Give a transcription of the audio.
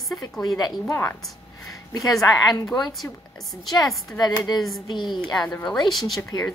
Specifically that you want. Because I'm going to suggest that it is the relationship here.